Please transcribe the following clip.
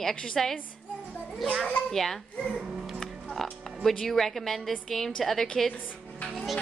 Exercise? Yeah. Yeah. Would you recommend this game to other kids? I think.